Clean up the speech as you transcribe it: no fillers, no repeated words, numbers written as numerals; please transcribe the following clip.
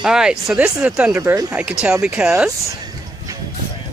All right, so this is a Thunderbird. I could tell because